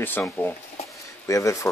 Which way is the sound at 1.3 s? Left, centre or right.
Left.